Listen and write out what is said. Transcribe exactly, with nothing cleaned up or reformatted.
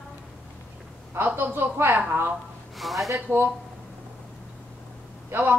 好，动作快，好，好，还在拖，脚往。